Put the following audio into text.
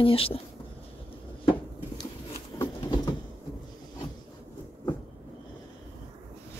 Конечно.